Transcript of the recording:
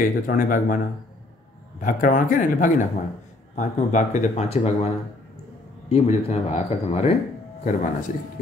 તો ત્રણે ભાગવાના, ભાગ કરવાના કે ને એટલે ભાગી નાખવાના. પાંચમો ભાગ કે તો પાંચે ભાગવાના. એ મુજબ તેના ભાગાકાર તમારે કરવાના છે.